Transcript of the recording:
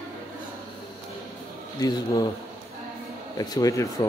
These were excavated from.